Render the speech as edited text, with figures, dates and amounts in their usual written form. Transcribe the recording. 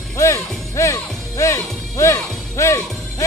Hey, hey, hey, hey, hey.